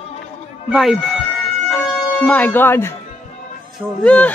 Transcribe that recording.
Vibe. My God.